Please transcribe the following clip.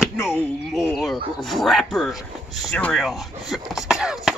No more rapper cereal.